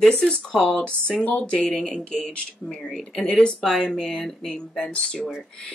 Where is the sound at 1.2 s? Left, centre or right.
Left.